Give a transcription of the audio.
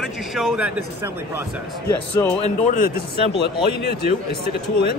Why don't you show that disassembly process? Yes, so in order to disassemble it, all you need to do is stick a tool in.